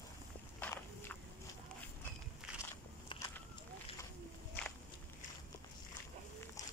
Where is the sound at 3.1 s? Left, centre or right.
Centre.